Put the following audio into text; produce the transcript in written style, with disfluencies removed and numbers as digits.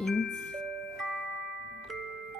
Things.